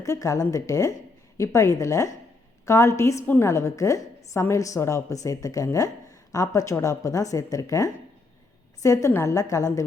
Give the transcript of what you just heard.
கலந்துட்டு இப்போ இதில் 1/4 டீஸ்பூன் அளவுக்கு சமையல் சோடா உப்பு சேர்த்துக்கங்க. ஆப்பச்சோடா உப்பு தான் சேர்த்துருக்கேன். சேர்த்து நல்லா கலந்து.